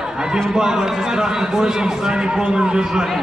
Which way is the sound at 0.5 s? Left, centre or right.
Centre.